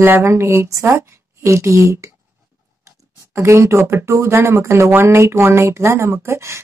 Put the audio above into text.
11 8s are 88. Again 2. அப்போ 2 தான் நமக்கு அந்த 1818 தான் நமக்கு.